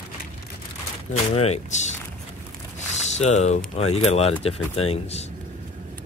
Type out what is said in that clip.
All right. So, oh, you got a lot of different things.